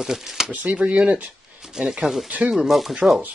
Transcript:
With the receiver unit, and it comes with two remote controls.